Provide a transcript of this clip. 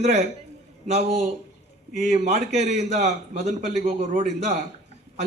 ಅಂದರೆ ನಾವು ಈ ಮಡಿಕೇರಿಯಿಂದ ಮದನಪಲ್ಲಿಗೆ ಹೋಗೋ ರೋಡಿಂದ.